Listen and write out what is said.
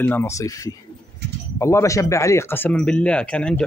لنا نصيب فيه. والله بشبع عليه قسما بالله، كان عنده.